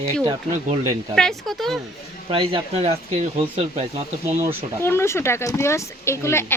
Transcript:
একটা আপনার golden colour. Price কত? প্রাইস আপনার আজকে হোলসেল প্রাইস মাত্র 1500 টাকা। 1500 টাকা ভিউয়ার্স, এগুলো।